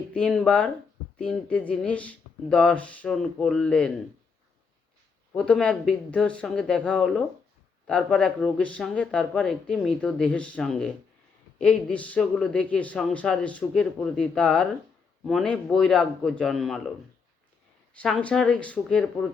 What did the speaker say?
তিনবার তিনটে জিনিস দর্শন করলেন। প্রথমে এক বৃদ্ধর সঙ্গে দেখা হলো, তারপর এক রোগীর সঙ্গে, তারপর একটি মৃতদেহের সঙ্গে। এই দৃশ্যগুলো দেখে সংসারের সুখের প্রতি তার মনে বৈরাগ্য জন্মালো। সাংসারিক সুখের প্রতি।